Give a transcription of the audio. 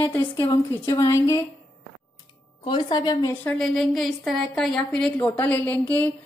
तो इसके अब हम खींचे बनाएंगे। कोई सा भी हम मेशर ले लेंगे इस तरह का, या फिर एक लोटा ले लेंगे।